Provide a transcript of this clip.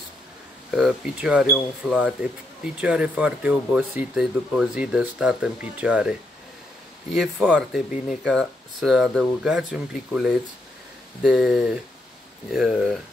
Picioare umflate, picioare foarte obosite după o zi de stat în picioare. E foarte bine ca să adăugați un pliculeț de